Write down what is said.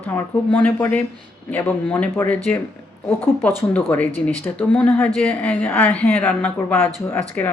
আমার খুব মনে পড়ে এবং মনে পড়ে যে ও খুব পছন্দ করে এই জিনিসটা। তো মনে হয় যে হ্যাঁ, রান্না করবো আজকে।